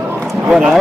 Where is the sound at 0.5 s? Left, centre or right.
Centre.